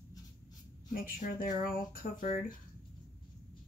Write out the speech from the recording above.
Make sure they're all covered.